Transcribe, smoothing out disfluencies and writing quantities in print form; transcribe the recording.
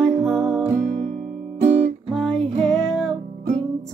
Heart, my help in.